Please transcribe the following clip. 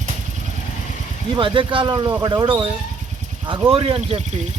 ఈ మధ్యకాలంలో ఒకడెవడో అఘోరి అని చెప్పి.